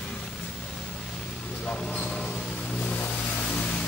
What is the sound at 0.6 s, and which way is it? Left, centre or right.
Vehicle, centre.